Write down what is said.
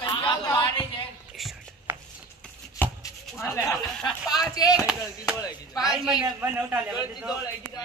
5-1। 5-1। मैंने उठा लिया।